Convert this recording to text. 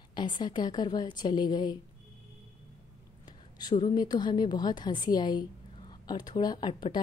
ऐसा कहकर वह चले गए। शुरू में तो हमें बहुत हंसी आई और थोड़ा अटपटा।